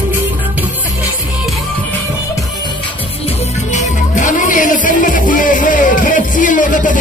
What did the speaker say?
ꯀꯥꯅꯨꯟ ꯍꯦꯟꯅ ꯀꯟꯕ ꯅꯠꯇꯤꯌꯦ, ꯅꯣꯏ ꯈꯔ ꯆꯦꯜꯂꯣ ꯅꯠꯇ꯭ꯔꯗꯤ꯫